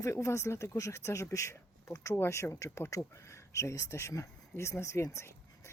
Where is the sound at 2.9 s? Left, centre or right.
Left.